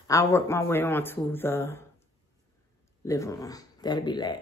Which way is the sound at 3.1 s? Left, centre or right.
Centre.